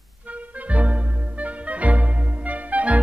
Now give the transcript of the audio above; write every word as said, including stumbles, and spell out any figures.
(no speech)